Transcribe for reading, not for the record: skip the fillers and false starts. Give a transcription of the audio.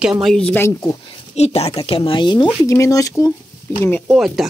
Я маю жменьку. І та таке має. Ну, підніми ножку. Підніми. Отак.